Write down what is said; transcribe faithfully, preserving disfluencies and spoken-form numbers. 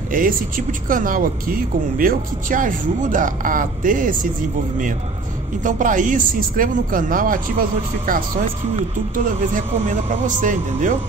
É esse tipo de canal aqui, como o meu, que te ajuda a ter esse desenvolvimento. Então, para isso, se inscreva no canal, ative as notificações que o YouTube toda vez recomenda para você, entendeu?